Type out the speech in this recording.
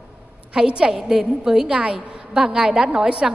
Hãy chạy đến với Ngài. Và Ngài đã nói rằng.